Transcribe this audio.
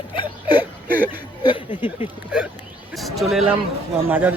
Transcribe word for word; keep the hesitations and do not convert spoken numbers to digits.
চলে এলাম মাজার।